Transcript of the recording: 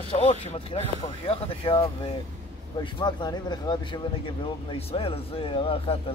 מסעות שמתחילה גם פרשייה חדשה, וישמע הכנעני מלך ערד יושב בנגב ויבוא בני ישראל, אז זה הערה אחת.